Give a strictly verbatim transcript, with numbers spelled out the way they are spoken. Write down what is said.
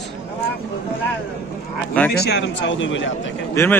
O'n besh yarim savdo bo'lyapti aka. Bermay.